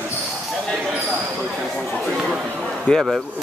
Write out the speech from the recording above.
Yeah, but.